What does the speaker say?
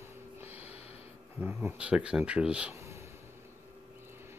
6 inches.